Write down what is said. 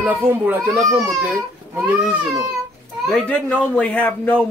Navumbula kye navumbudde mu nyiriri zino. They didn't only have no